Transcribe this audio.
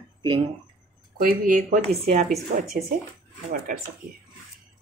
Cling हो, कोई भी एक हो जिससे आप इसको अच्छे से कवर कर सकिए।